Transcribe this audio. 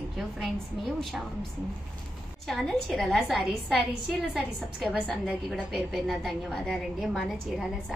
Thank you friends. Me Usha Vamsi. Channel Chirala sarees Chirala sarees subscribers అందరికీ కూడా పేరు పేరున ధన్యవాదాలండి. మన చీరాల.